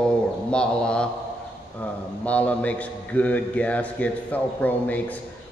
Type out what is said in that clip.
Or Mala. Mala makes good gaskets. Felpro makes